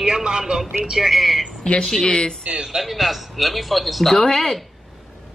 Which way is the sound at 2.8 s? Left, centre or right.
Centre.